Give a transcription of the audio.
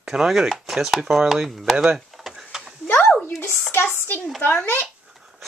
Can I get a kiss before I leave, baby? No, you disgusting varmint!